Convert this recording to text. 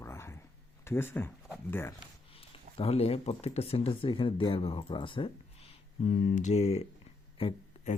করা হয়, ঠিক আছে? দেয়ার। তাহলে প্রত্যেকটা সেন্টেন্সে এখানে দেয়ার ব্যবহার করা আছে যে এক।